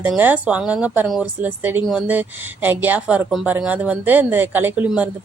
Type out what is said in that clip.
So அங்கங்கே பாருங்கள், ஒரு சில செடிங்க வந்து கேஃபாக இருக்கும் பாருங்கள். அது வந்து இந்த களைக்கொல்லி மருந்து.